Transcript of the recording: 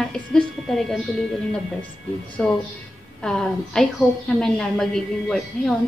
Is gusto ko talagang tuloy-tuloy na breastfeed. So, I hope naman na magiging work na yon.